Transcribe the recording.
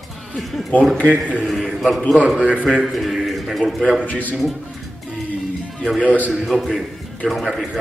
Porque la altura del DF me golpea muchísimo y había decidido que no me arriesgaba.